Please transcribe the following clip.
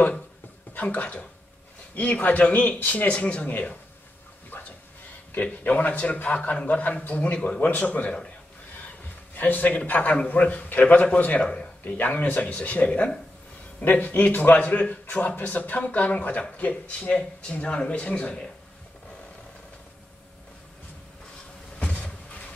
평가하죠. 이 과정이 신의 생성이에요. 이 과정. 영원한 가치를 파악하는 건 한 부분이고 원초적 본성이라고 그래요. 현실 세계를 파악하는 부분을 결과적 본성이라고 그래요. 양면성이 있어요, 신에게는. 근데 이 두 가지를 조합해서 평가하는 과정, 그게 신의 진정한 의미의 생성이에요.